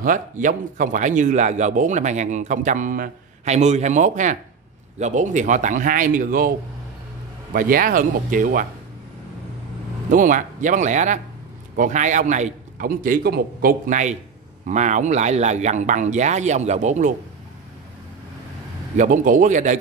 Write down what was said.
Hết, giống không phải như là G4 năm 2020 21 ha. G4 thì họ tặng 2 micro và giá hơn có 1 triệu à, đúng không ạ? Giá bán lẻ đó. Còn hai ông này, ổng chỉ có một cục này mà ổng lại là gần bằng giá với ông G4 luôn. G4 cũ đời.